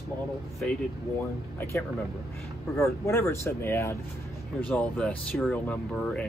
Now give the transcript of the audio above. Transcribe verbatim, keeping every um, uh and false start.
Model, faded, worn, I can't remember. Regardless, whatever it said in the ad, here's all the serial number and